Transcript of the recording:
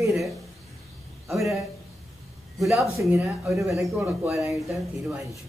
അവർ ഗുലാബ് സിംഗിനെ അവർ വിലയ്ക്ക് കൊടുക്കുവാനായിട്ട് തീരുമാനിച്ചു.